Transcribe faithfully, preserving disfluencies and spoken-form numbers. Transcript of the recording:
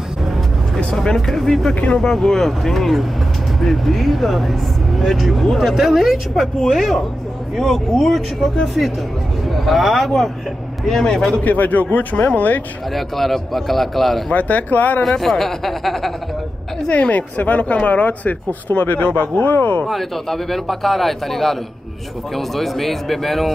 Fiquei sabendo que é V I P aqui no bagulho, ó. Tem bebida, Red Bull, tem até leite, pai, pro whey, ó. Iogurte, qual que é a fita? Água. E aí, man, vai do quê? Vai de iogurte mesmo, leite? Cadê a Clara, aquela Clara? Vai até Clara, né, pai? Mas aí, man, você vai no camarote, você costuma beber um bagulho ou... Mano, então, tá bebendo pra caralho, tá ligado? Tipo, fiquei uns dois meses bebendo.